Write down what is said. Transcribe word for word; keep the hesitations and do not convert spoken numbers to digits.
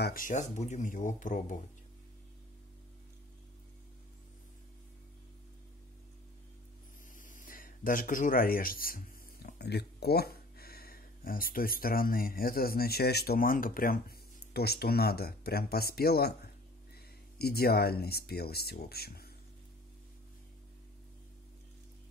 Так, сейчас будем его пробовать. Даже кожура режется легко с той стороны. Это означает, что манго прям то, что надо. Прям поспела идеальной спелости, в общем.